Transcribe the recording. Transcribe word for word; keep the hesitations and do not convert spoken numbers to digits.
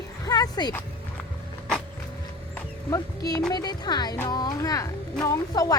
ห้าสิบ เมื่อกี้ไม่ได้ถ่ายน้องอ่ะ น้องสวัส